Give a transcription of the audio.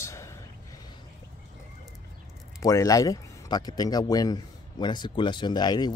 Por el aire, para que tenga buena circulación de aire.